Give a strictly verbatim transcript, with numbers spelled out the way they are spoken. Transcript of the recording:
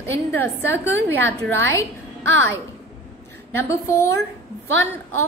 In the circle we have to write I. Number four, one of